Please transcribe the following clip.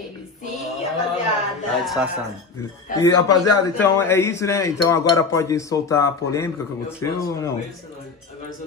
Sim, rapaziada. Tá disfarçando. E, rapaziada, então é isso, né? Então agora pode soltar a polêmica que aconteceu ou não? Agora só.